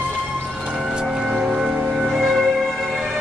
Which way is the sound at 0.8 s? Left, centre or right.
Centre.